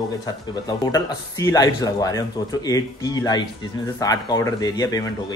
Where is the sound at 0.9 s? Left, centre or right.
Centre.